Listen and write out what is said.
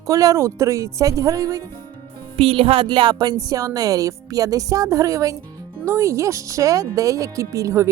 Школяру 30 гривень, пільга для пенсіонерів 50 гривень. Ну і є ще деякі пільгові.